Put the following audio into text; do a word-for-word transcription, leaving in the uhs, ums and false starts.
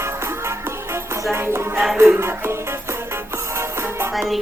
Design in tayo in the napakalik.